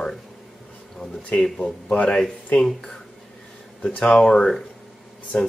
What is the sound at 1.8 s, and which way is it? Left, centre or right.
Speech, left.